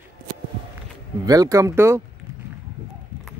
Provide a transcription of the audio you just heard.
Welcome to.